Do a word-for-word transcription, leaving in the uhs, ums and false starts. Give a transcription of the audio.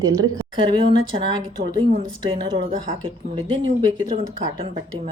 ಇಲ್ರಿ. ಕರಿಬೇವನ್ನ ಚೆನ್ನಾಗಿ ತೊಳೆದು ಹಿಂಗೆ ಒಂದು ಸ್ಟ್ರೈನರ್ ಒಳಗೆ ಹಾಕಿಟ್ಕೊಂಡಿದ್ದೆ. ನೀವು ಬೇಕಿದ್ರೆ ಒಂದು ಕಾಟನ್ ಬಟ್ಟೆ.